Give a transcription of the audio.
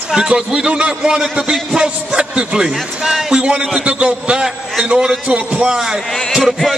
Because we do not want it to be prospectively. We wanted it to go back in order to apply to the present.